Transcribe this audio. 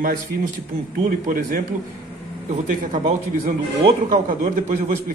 Mais finos, tipo um tule, por exemplo, eu vou ter que acabar utilizando outro calcador, depois eu vou explicar.